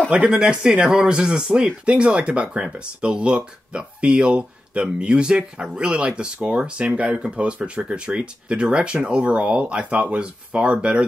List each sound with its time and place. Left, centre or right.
0.1 s speech: centre